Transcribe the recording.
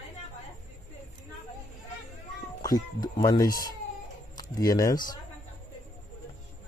Click manage DNS.